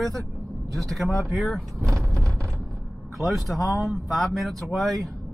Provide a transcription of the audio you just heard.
With it, just to come up here, close to home, 5 minutes away.